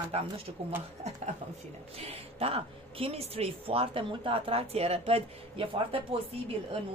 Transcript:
Nu știu cum, în fine. Da, chemistry, foarte multă atracție, repet, e foarte posibil în